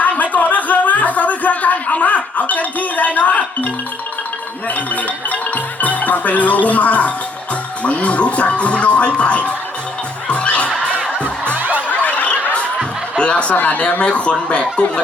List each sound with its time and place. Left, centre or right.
0.0 s a sound: left
4.7 s music: left
5.8 s speech: left
10.2 s music: left
11.5 s music: right
11.9 s snicker: left
13.1 s snicker: left
13.5 s speech: left
14.0 s speech: left